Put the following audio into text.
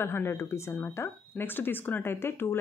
1200 rupees అనమాట. Next తీసుకున్నట్టయితే 2.